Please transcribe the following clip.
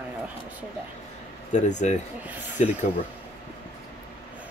I don't know how to say that. That is a Silicobra.